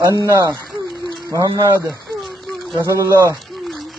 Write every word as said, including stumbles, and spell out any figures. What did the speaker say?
Anna Muhammad Rasulullah.